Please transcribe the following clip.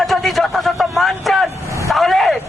যদি যথাযথ মান চান তাহলে।